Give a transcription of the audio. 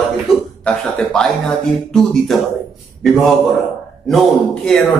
কিন্তু তার সাথে বাই না দিয়ে টু দিতে হবে। বিবাহ করা, নোন, KNOWN।